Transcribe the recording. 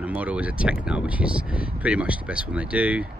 The model is a Tekna, which is pretty much the best one they do.